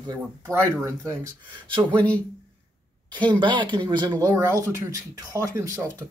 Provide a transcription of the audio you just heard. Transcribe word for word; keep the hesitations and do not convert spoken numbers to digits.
They were brighter and things. So when he came back and he was in lower altitudes, he taught himself to